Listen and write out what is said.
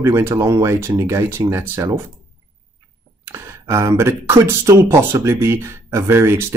Went a long way to negating that sell-off. But it could still possibly be a very extended.